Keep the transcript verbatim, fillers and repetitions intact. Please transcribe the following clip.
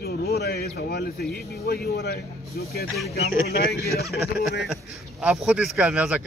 जो रो रहे हैं इस हवाले से, ये भी वही हो रहा है जो कहते हैं कि हम रुलाएंगे, अब खुद रो रहे हैं। आप खुद इसका अंदाज़ा।